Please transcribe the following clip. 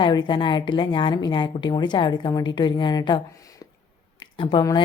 ചായ കുടിക്കാനായിട്ടില്ല. ഞാനും ഇനായക്കുട്ടിയും കൂടി ചായ കുടിക്കാൻ വേണ്ടിയിട്ട് ഒരുങ്ങുകയാണ് കേട്ടോ. അപ്പോൾ നമ്മൾ